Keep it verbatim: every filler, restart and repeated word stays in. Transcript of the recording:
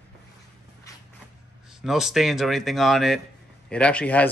No stains or anything on it. It actually has